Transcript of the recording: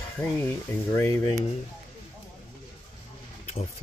Tiny engraving of